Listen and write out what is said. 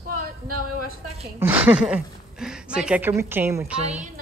Pode. Não, eu acho que tá quente. Você quer que eu me queime aqui, né?